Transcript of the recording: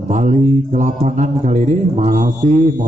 Kembali ke lapangan kali ini masih.